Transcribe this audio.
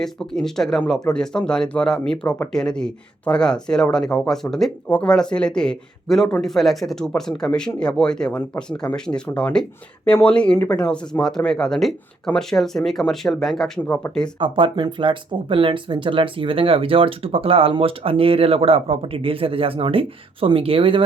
Facebook, ఇన్స్టాగ్రామ్లో upload చేస్తాం. దాని ద్వారా మీ ప్రాపర్టీ అనేది త్వరగా సేల్ అవ్వడానికి అవకాశం ఉంటుంది. ఒకవేళ సేల్ అయితే బిలో 25 ల్యాక్స్ అయితే 2% కమిషన్, అబోవ్ అయితే 1% కమిషన్ తీసుకుంటామండి. మేము only independent houses మాత్రమే కాదండి, commercial, semi commercial, bank auction properties, apartment flats, open lands, venture lands, ఈ విధంగా విజయవాడ చుట్టుపక్కల ఆల్మోస్ట్ అన్ని ఏరియాలో కూడా ప్రాపర్టీ డీల్స్ అయితే చేస్తున్నామండి. సో మీకు ఏ విధమైన